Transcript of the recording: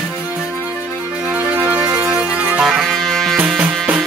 (no speech)